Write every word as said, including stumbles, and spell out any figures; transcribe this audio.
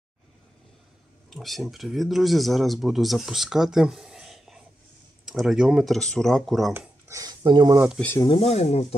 Всім привіт, друзі! Зараз буду запускати радіометр Суракура. На ньому надписів немає, ну.